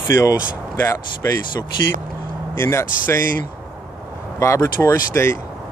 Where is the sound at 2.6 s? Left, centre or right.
Left.